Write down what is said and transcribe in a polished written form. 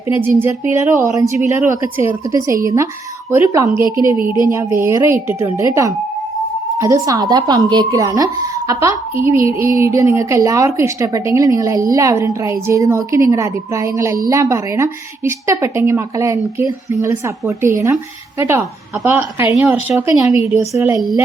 പിന്നെ ginger പീലറും orange പീലറും ഒക്കെ ചേർത്തിട്ട് ചെയ്യുന്ന ഒരു പ്ലം കേക്കിന്റെ വീഡിയോ ഞാൻ വേറെ ഇട്ടിട്ടുണ്ട് കേട്ടോ. അത് സാധാ പ്ലം കേക്കിലാണ്. അപ്പം ഈ വീഡിയോ നിങ്ങൾക്ക് എല്ലാവർക്കും ഇഷ്ടപ്പെട്ടെങ്കിൽ നിങ്ങളെല്ലാവരും ട്രൈ ചെയ്ത് നോക്കി നിങ്ങളുടെ അഭിപ്രായങ്ങളെല്ലാം പറയണം. ഇഷ്ടപ്പെട്ടെങ്കിൽ മക്കളെ എനിക്ക് നിങ്ങൾ സപ്പോർട്ട് ചെയ്യണം കേട്ടോ. അപ്പോൾ കഴിഞ്ഞ വർഷമൊക്കെ ഞാൻ വീഡിയോസുകളെല്ലാം